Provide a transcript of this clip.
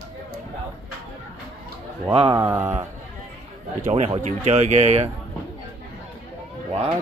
Wow, cái chỗ này họ chịu chơi ghê á. Quá.